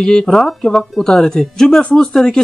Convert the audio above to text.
रात के वक्त उतारे थे, जो महफूज तरीके।